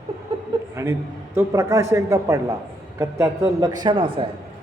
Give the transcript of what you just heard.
आणि तो प्रकाश एकदा पडला का त्याचं लक्षण असं आहे.